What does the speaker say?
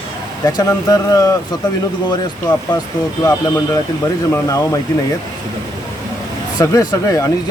त्याच्यानंतर स्वतः विनोद गोवारे असतो, आप्पा असतो किंवा आपल्या मंडळातील बरेच, मला नावं माहिती नाही आहेत, सगळे सगळे आणि जे.